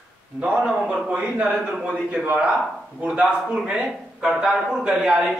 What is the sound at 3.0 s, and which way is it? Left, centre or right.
A man's voice, centre.